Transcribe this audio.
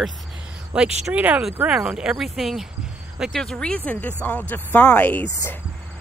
Like straight out of the ground, everything, like there's a reason this all defies.